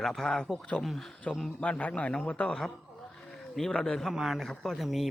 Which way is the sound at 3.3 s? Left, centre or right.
Centre.